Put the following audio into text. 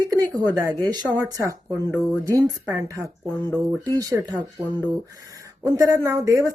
Picnic ಹೋದಾಗೆ shorts ಹಾಕ್ಕೊಂಡು, jeans pant ಹಾಕ್ಕೊಂಡು, ಟೀ ಶರ್ಟ್ ಹಾಕ್ಕೊಂಡು ಒಂಥರ ನಾವು.